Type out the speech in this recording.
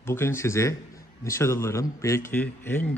Bugün size Nişadalıların belki en